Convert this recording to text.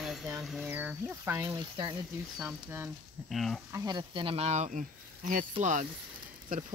Down here, you're finally starting to do something. Yeah. I had to thin them out, and I had slugs, so to pull.